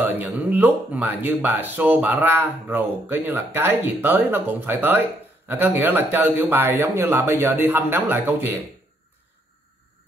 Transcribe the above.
Những lúc mà như bà xô bà ra rồi, coi như là cái gì tới nó cũng phải tới. Có nghĩa là chơi kiểu bài giống như là bây giờ đi hâm nóng lại câu chuyện.